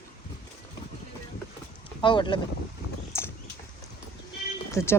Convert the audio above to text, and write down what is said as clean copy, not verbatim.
આવો એટલે બે તો ચલો.